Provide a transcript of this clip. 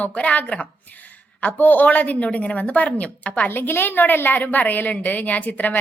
ഓക്കൊരാഗ്രഹം. അപ്പോൾ ഓളതിന്നോട് ഇങ്ങനെ വന്ന് പറഞ്ഞു. അപ്പൊ അല്ലെങ്കിലേ എന്നോട് എല്ലാരും പറയലുണ്ട് ഞാൻ ചിത്രം.